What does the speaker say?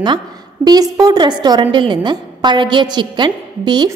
ബീസ്പോട്ട് റെസ്റ്റോറന്റിൽ നിന്ന് പഴകിയ ചിക്കൻ, ബീഫ്.